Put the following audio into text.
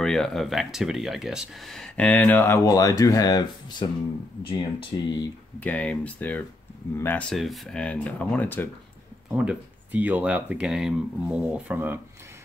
Of activity, I guess. And I do have some GMT games. They're massive, and I wanted to feel out the game more from a